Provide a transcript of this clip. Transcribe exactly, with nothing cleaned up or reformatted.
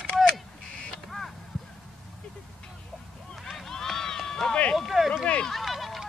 Пробий! Пробий!